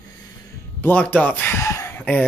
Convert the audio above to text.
Blocked off. And